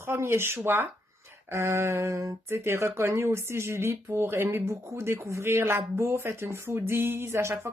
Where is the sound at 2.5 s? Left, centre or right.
Right.